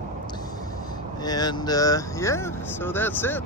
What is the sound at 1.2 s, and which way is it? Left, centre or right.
Speech, centre.